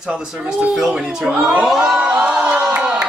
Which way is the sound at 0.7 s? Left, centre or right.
Centre.